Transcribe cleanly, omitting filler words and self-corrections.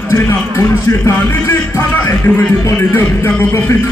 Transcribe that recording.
Jenna, money straight and legit. And anyway the money, they we go go fit.